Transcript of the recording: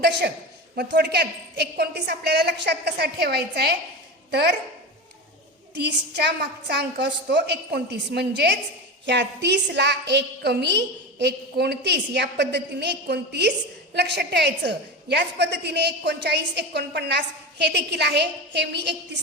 दशक. मग थोडक्यात 29 आपल्याला लक्षात कसा ठेवायचा आहे? तर 30च्या मागचा अंक असतो 29, म्हणजेच ह्या 30ला एक कमी 29. या पद्धतीने 29 लक्षात ठेवायचं. याच पद्धतीने 39, 49 हे देखील आहे. हे मी 31.